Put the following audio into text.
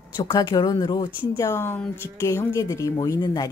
조카 결혼으로 친정 직계 형제들이 모이는 날이.